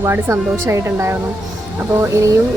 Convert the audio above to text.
ഒരുപാട് സന്തോഷമായിട്ടുണ്ടായിരുന്നു. അപ്പോൾ ഇനിയും